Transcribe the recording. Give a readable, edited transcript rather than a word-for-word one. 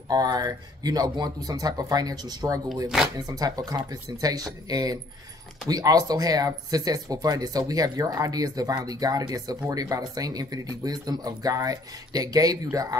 Are, you know, going through some type of financial struggle and wanting some type of compensation. And we also have successful funding. So we have your ideas divinely guided and supported by the same infinity wisdom of God that gave you the